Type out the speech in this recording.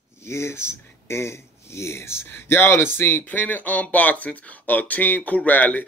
Yes and yes. Y'all have seen plenty of unboxings of Team Corally.